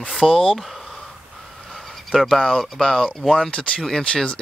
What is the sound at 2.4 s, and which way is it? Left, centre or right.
Speech, centre.